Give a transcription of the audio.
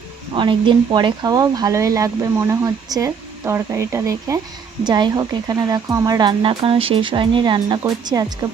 অনেক দিন পরে খাবো, ভালোই লাগবে মনে হচ্ছে তরকারিটা দেখে। যাই হোক, এখানে দেখো আমার রান্না এখনও শেষ হয়নি, রান্না করছি আজকে।